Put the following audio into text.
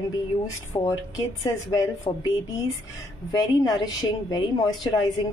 Be used for kids as well, for babies. Very nourishing, very moisturizing.